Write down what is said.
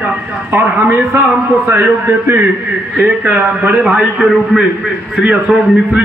और हमेशा हमको सहयोग देते हैं एक बड़े भाई के रूप में श्री अशोक मिश्र।